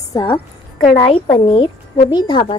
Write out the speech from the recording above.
कढ़ाई पनीर, वो भी ढाबा।